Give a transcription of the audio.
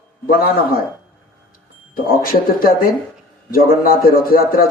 বানানো হয়। তো অক্ষয় তৃতীয়া দিন জগন্নাথের রথযাত্রা।